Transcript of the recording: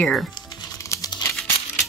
Here.